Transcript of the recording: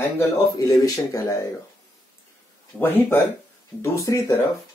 Angle of elevation कहलाएगा। वहीं पर दूसरी तरफ।